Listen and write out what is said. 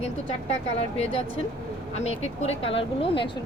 কিন্তু চারটা কালার পেয়ে যাচ্ছেন। আমি এক এক করে কালারগুলো মেনশন।